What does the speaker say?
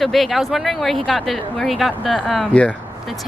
So big. I was wondering where he got the